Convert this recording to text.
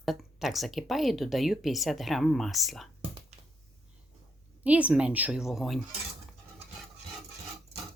Так, закипає, додаю 50 грам масла. І зменшую вогонь.